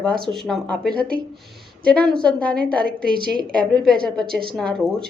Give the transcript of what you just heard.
સૂચના આપેલ હતી. જેના અનુસંધાને તારીખ 3 એપ્રિલ 2025ના રોજ.